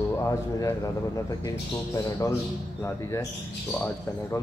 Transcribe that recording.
तो आज मेरा इरादा बना था कि इसको पैनाडोल ला दी जाए, तो आज पैनाडोल।